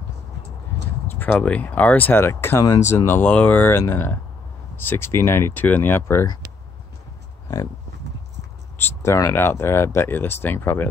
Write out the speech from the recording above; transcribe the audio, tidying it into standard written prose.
It's probably, ours had a Cummins in the lower and then a 6V92 in the upper. I just throwing it out there. I bet you this thing probably